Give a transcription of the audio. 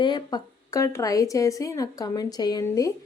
పక్కా try చేసి నాకు comment చేయండి.